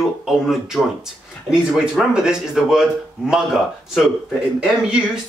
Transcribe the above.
Ulnar joint. An easy way to remember this is the word mugger. So the MU